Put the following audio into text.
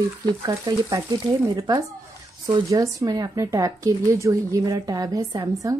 फ्लिपकार्ट का ये पैकेट है मेरे पास। सो जस्ट मैंने अपने टैब के लिए, जो ये मेरा टैब है सैमसंग।